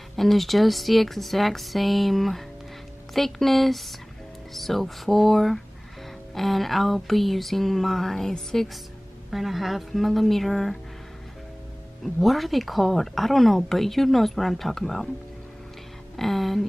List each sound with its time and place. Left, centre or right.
0.1 s speech: centre
9.3 s speech: centre
12.0 s speech: centre
16.2 s speech: centre